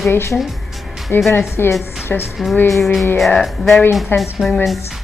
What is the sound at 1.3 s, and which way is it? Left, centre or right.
Speech, left.